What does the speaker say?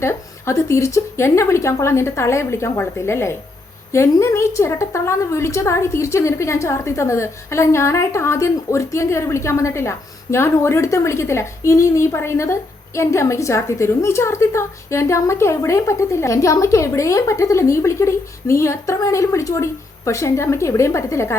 അത് തിരിച്ച് എന്നെ വിളിക്കാൻ കൊള്ളാം, നിന്റെ തള്ളയെ വിളിക്കാൻ കൊള്ളത്തില്ല അല്ലേ? എന്നെ നീ ചിരട്ടത്തള്ളാന്ന് വിളിച്ചതാണ് തിരിച്ച് നിനക്ക് ഞാൻ ചാർത്തി തന്നത്. അല്ല, ഞാനായിട്ട് ആദ്യം ഒരുത്തിയം കയറി വിളിക്കാൻ വന്നിട്ടില്ല. ഞാൻ ഓരോരുത്തരും വിളിക്കത്തില്ല. ഇനി നീ പറയുന്നത് എന്റെ അമ്മയ്ക്ക് ചാർത്തി തരും. നീ ചാർത്തിത്താ. എന്റെ അമ്മയ്ക്ക് എവിടെയും പറ്റത്തില്ല, എന്റെ അമ്മയ്ക്ക് എവിടെയും പറ്റത്തില്ല. നീ വിളിക്കടി, നീ എത്ര വേണേലും വിളിച്ചോടി, പക്ഷെ എന്റെ അമ്മയ്ക്ക് എവിടെയും പറ്റത്തില്ല.